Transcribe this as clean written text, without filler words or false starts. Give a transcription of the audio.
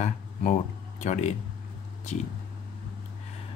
1 cho đến 9.